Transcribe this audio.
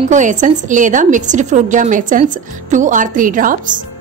Mango essence లేదా mixed fruit jam essence 2 or 3 drops.